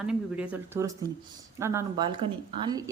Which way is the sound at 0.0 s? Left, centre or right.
Centre.